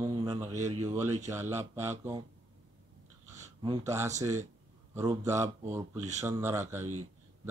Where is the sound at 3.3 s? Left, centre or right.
Centre.